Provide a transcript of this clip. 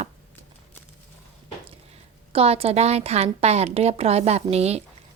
ก็จะได้ฐาน 8 เรียบร้อยแบบนี้